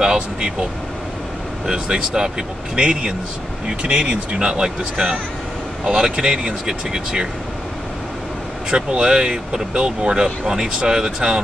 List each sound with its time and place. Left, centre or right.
0.0 s speech: centre
1.7 s speech: centre
8.6 s speech: centre